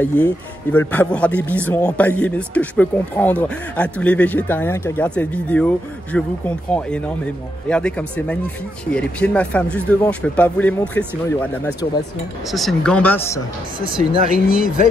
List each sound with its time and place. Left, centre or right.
0.0 s speech: centre
14.0 s speech: right